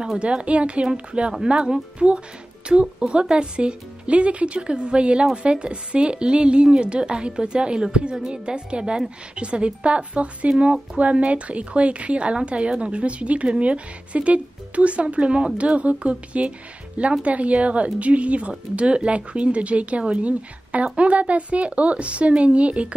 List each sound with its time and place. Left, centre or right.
0.2 s a woman's voice: right